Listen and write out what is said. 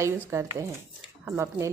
Use करते हैं। हम अपने।